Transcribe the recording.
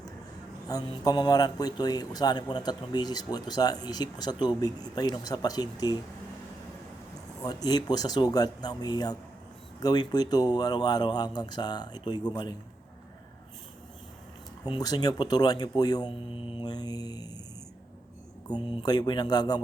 Ang pamamaraan po ito ay usalin po ng 3 beses po ito sa isip po sa tubig, ipainom sa pasyente at ihip po sa sugat na umiiyak. Gawin po ito araw-araw hanggang sa ito'y gumaling. Kung gusto niyo po, turuan niyo po yung kung kayo po ay nanggagamot.